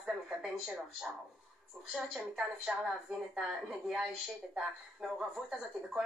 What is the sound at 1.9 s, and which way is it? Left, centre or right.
Speech, centre.